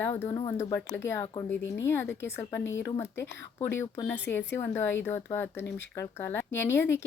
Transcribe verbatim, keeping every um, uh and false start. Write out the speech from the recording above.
ಎಲ್ಲವುದನ್ನು ಒಂದು ಬಟ್ಲಿಗೆ ಹಾಕೊಂಡಿದ್ದೀನಿ. ಅದಕ್ಕೆ ಸ್ವಲ್ಪ ನೀರು ಮತ್ತು ಪುಡಿ ಉಪ್ಪನ್ನು ಸೇರಿಸಿ ಒಂದು ಐದು ಅಥವಾ ಹತ್ತು ನಿಮಿಷಗಳ ಕಾಲ ನೆನೆಯೋದಕ್ಕೆ.